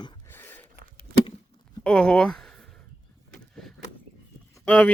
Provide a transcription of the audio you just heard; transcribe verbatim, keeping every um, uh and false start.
Ого. А він.